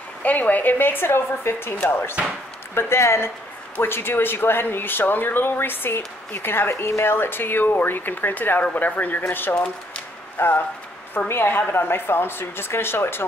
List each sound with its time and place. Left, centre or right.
0.2 s speech: left
2.7 s speech: left